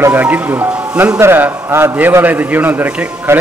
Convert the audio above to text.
ಒಳಗಾಗಿದ್ದು, ನಂತರ ಆ ದೇವಾಲಯದ ಜೀರ್ಣೋದ್ಧಾರಕ್ಕೆ.